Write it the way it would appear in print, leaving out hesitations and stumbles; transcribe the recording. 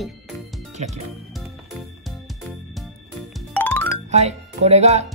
キラキラ。はい、これが。